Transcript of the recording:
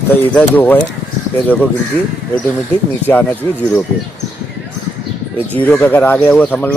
तो इधर जो है ये देखो गिनती ऑटोमेटिक नीचे आना चाहिए जीरो पे। ये जीरो पे अगर आ गया हुआ समझ लो।